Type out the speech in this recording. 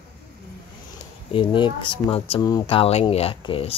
Ini semacam kaleng ya guys.